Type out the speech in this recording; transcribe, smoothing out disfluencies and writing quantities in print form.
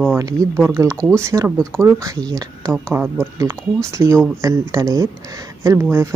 مواليد برج القوس، يا رب تكونوا بخير. توقعات برج القوس ليوم الثلاث الموافق.